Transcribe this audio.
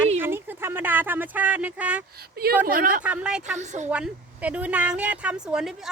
อันนี้คือธรรมดาธรรมชาตินะคะ คนอื่นก็ทำไร่ทำสวน แต่ดูนางเนี่ยทำสวนนี่